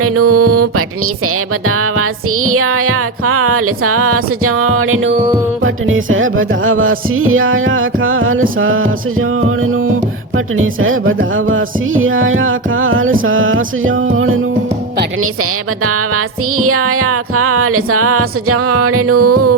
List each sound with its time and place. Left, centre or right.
0.0 s music: right
5.1 s music: right
5.6 s music: right
10.3 s music: right
16.1 s music: right